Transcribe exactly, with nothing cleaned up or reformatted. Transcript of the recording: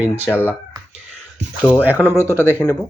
ইনশাআল্লাহ। তো এখন আমরা উত্তরটা দেখে নেব।